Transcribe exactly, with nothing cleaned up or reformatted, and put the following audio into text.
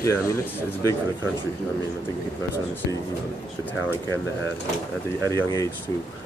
Yeah, I mean, it's, it's big for the country. I mean, I think people are starting to see, you know, the talent Canada has at, the, at a young age, too.